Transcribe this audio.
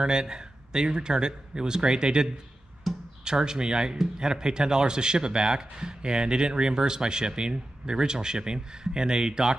It. They returned it. It was great. They did charge me. I had to pay $10 to ship it back, and they didn't reimburse my shipping, the original shipping, and they docked.